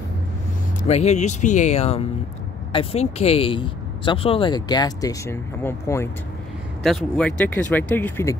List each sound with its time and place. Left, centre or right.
0.8 s speech: left; by 8.4 s centre